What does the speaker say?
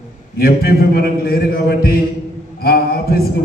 MPP మనకు లేరు కాబట్టి ఆ ఆఫీస్కు.